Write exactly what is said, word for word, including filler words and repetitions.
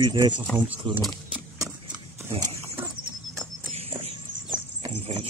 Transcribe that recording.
Three days of homeschooling. Yeah. And